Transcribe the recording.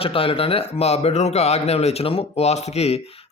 Toilet అనే మా బెడ్రూమ్కి ఆగ్నేయంలో ఇచ్చినాము. వాస్తుకి.